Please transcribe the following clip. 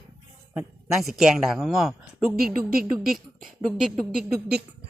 มันนางสิแกงด่างงอๆดุกดิกดุกดิกดุกดิกดุกดิกดุกดิกดุกดิก